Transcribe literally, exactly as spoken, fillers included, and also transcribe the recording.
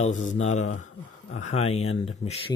This is not a, a high-end machine.